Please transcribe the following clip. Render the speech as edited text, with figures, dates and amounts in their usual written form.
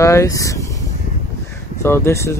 Guys, so this is